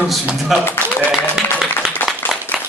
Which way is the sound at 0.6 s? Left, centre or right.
Left.